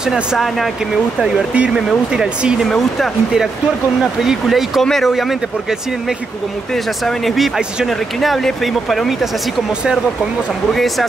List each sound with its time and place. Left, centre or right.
0.1 s speech: centre
1.7 s speech: centre
4.2 s speech: centre
6.7 s speech: centre
10.7 s speech: centre